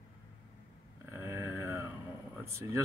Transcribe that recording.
Let's see, just.